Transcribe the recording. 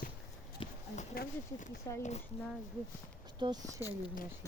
Ale sprawdzę, czy wpisali już na kto strzelił w naszej.